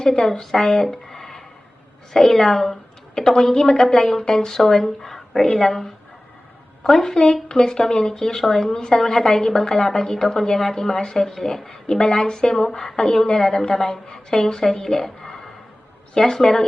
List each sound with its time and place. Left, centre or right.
0.0 s a woman's voice: centre
0.5 s a sound: centre
2.1 s a woman's voice: centre
7.4 s a woman's voice: left